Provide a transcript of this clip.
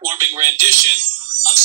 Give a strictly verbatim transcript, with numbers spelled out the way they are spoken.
Warming rendition of.